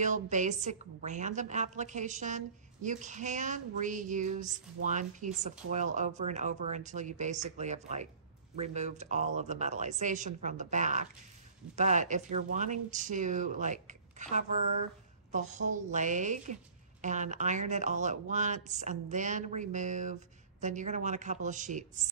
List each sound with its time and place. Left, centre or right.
0.0 s a woman's voice: right